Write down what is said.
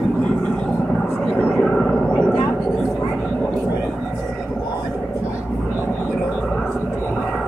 I doubt it. It's Friday morning.